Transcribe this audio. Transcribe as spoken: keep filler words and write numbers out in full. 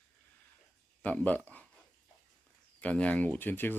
Tạm bợ. Cả nhà ngủ trên chiếc.